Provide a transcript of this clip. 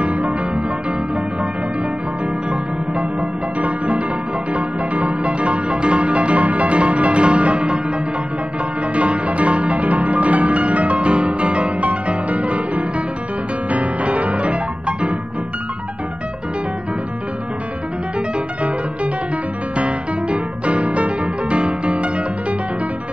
(no speech)